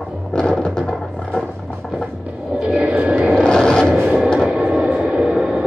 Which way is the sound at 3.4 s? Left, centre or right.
Centre.